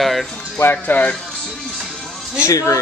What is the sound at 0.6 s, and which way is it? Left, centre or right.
Speech, left.